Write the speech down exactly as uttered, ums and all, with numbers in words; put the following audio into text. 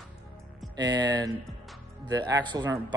And the axles aren't